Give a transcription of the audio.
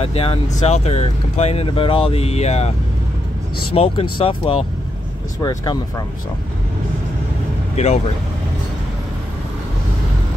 Down south are complaining about all the smoke and stuff. Well, this is where it's coming from, so get over it.